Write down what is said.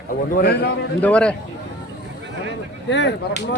1.5.